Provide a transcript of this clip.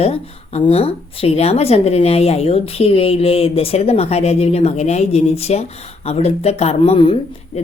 അങ്ങ് ശ്രീരാമചന്ദ്രനായി അയോധ്യയിലെ ദശരഥ മഹാരാജാവിന്റെ മകനായി ജനിച്ച അവിടുത്തെ കർമ്മം.